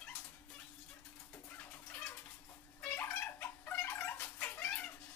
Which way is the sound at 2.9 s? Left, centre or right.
Left.